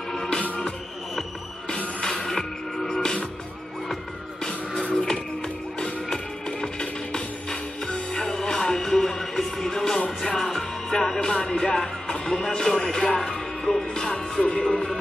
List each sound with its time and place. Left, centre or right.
2.0 s music: centre